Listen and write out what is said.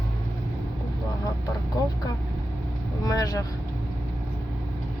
Увага, парковка в межах.